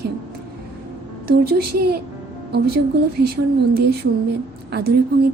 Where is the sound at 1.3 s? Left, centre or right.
Right.